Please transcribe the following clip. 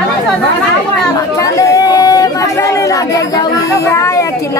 Makale, makale lage gawi ya kila.